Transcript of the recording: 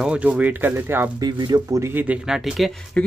हो जो वेट कर लेते हैं, आप भी वीडियो पूरी ही देखना, ठीक है, क्योंकि।